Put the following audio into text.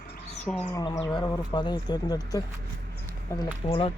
So நம்ம வேறு ஒரு பாதையை தேர்ந்தெடுத்து அதில் போகலாம்.